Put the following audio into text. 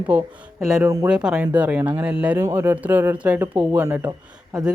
എല്ലാവരോടും കൂടെ പറയേണ്ടത് അറിയണം. അങ്ങനെ എല്ലാവരും ഓരോരുത്തർ ഓരോരുത്തരായിട്ട് പോവുകയാണ് കേട്ടോ. അത്.